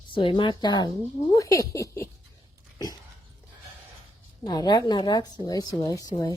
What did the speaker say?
สวยมากจ้าอุ๊ย น่ารักน่ารักสวยสวยสวย